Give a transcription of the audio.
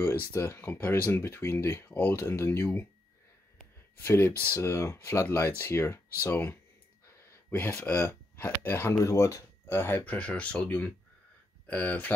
Is the comparison between the old and the new Philips floodlights here. So we have a 100 watt high pressure sodium.